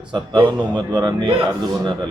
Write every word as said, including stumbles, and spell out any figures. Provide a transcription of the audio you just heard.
सत्तावन्न उमेदवारांनी अर्ज भरण्यात आले.